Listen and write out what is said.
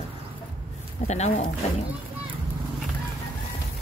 Tanawa oh kani oh.